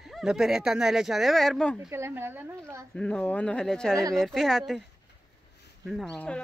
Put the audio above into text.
No, pero esta no es leche de verbo. Es que la Esmeralda no lo hace. No, no se le echa de ver, fíjate. No.